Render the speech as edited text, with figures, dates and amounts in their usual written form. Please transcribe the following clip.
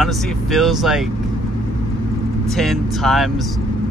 Honestly, feels like 10 times